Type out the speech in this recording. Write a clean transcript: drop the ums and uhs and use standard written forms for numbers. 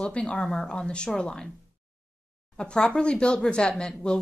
Sloping armor on the shoreline. A properly built revetment will